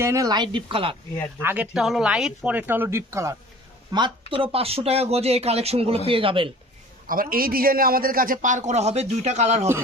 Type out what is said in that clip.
Light deep colour, আগেরটা হলো light, পরেরটা হলো ডিপ কালার। মাত্র 500 টাকা গজে এই কালেকশনগুলো পেয়ে যাবেন। আবার এই ডিজাইনে আমাদের কাছে পার করা হবে, দুইটা কালার হবে।